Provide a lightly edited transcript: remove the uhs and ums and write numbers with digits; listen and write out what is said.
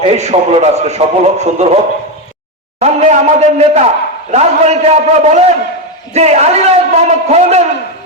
এই সম্মেলন আজকে সফল হোক, সুন্দর হোক। সামনে আমাদের নেতা রাজবাড়িতে আপনারা বলেন যে আলী মোহাম্মদ খোকনের।